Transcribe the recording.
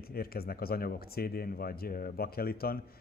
Érkeznek az anyagok CD-n vagy bakeliton.